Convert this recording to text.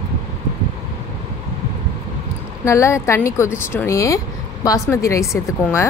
நல்லா தண்ணி கொதிச்சிட்டோன்னே பாஸ்மதி ரைஸ் சேர்த்துக்கோங்க.